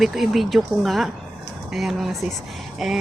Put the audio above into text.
Ko i-video ko nga. Ayan mga sis.